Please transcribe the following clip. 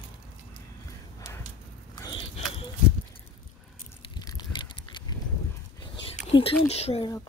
You can straight up.